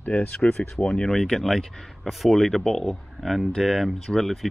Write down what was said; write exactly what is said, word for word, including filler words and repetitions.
uh, Screwfix one. You know, you're getting like a four litre bottle, and um, it's relatively